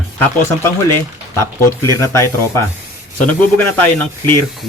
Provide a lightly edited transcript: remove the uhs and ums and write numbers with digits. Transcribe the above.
Tapos ang panghuli, top coat clear na tayo, tropa. So nagbubuga na tayo ng clear.